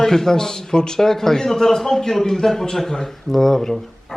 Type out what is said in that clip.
15, poczekaj. No nie no, teraz pompki robimy, tak poczekaj. No dobra.